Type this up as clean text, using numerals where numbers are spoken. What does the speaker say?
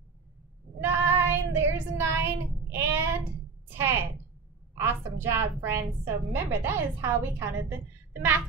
9, there's 9, and 10. Awesome job, friends. So remember, that is how we counted the math.